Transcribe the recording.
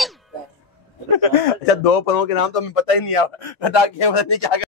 अच्छा, दो फलों के नाम तो हमें पता ही नहीं है, पता क्या, पता नहीं क्या।